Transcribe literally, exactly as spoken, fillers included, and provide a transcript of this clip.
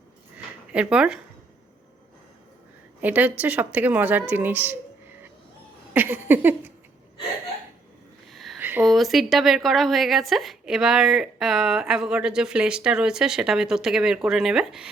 এরপর এটা হচ্ছে সব থেকে মজার জিনিস। ও সিডটা বের করা হয়ে গেছে। এবার অ্যাভোকাডোর যে ফ্লেশটা রয়েছে সেটা ভেতর থেকে বের করে নেবে।